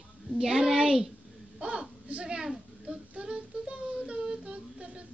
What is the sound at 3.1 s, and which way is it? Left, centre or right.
Music, right.